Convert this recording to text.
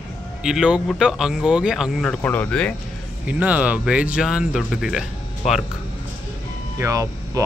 ಇಲ್ಲಿ ಹೋಗ್ಬಿಟ್ಟು ಹಂಗೆ ಹೋಗಿ ಹಂಗೆ ನಡ್ಕೊಂಡು ಹೋದ್ವಿ. ಇನ್ನು ಬೇಜಾನ್ ದೊಡ್ಡದಿದೆ ಪಾರ್ಕ್. ಯಪ್ಪ.